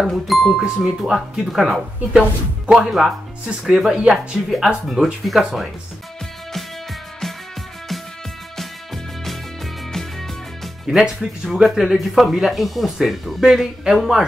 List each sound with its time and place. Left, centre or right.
0.0 s speech: centre
4.8 s speech: centre
8.5 s music: centre
11.0 s speech: centre